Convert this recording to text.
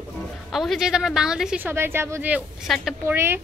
অবশ্যই যেহেতু আমরা বাংলাদেশি সবাই যাবো যে শার্টটা পরে।